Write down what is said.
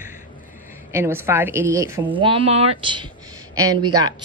And it was $5.88 from Walmart. And we got